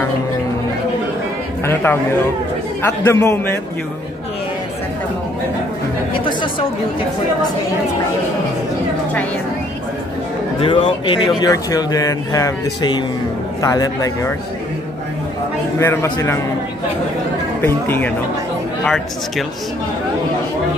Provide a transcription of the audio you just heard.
Ano tawag nito? At the moment, you... Yes, at the moment. It was just so beautiful kasi inspiring. Try and Do any of your children have the same talent like yours? Meron ba silang painting, ano? Art skills?